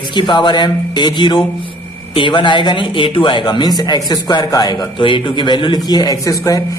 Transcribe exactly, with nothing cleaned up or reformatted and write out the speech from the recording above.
की power m, a zero, a one आएगा नहीं, ए टू आएगा, means x square का आएगा, तो ए टू की वैल्यू लिखी है एक्स स्क्वायर।